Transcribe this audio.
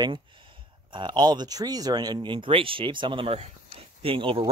All the trees are in great shape. Some of them are being overrun.